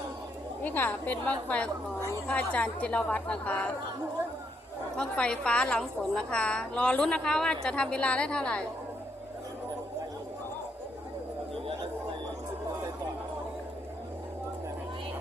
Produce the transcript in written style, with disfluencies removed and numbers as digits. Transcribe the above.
นี่ค่ะ เป็นบั้งไฟของพระอาจารย์จิรวัฒน์นะคะ บั้งไฟฟ้าหลังฝนนะคะ รอลุ้นนะคะว่าจะทำเวลาได้เท่าไหร่